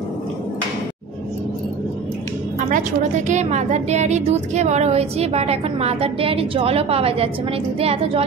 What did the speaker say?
আমরা ছোটো থেকে মাদার ডেয়ারি দুধ খেয়ে বড় হয়েছি, বাট এখন মাদার ডেয়ারি জলও পাওয়া যাচ্ছে, মানে দুধে এত জল।